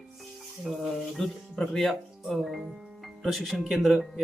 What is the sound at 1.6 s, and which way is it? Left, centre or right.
Speech, centre.